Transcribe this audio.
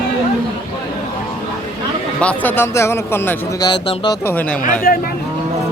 বাচ্চার দাম তো এখনো কম নাই, শুধু গায়ের দামটাও তো হয় নাই মনে হয়।